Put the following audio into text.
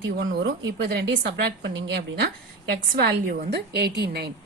1 வரும். இப்போ இது ரெண்டையும் சப்ராக்ட் பண்ணீங்க அப்படின்னா எக்ஸ் வேல்யூ வந்து 89.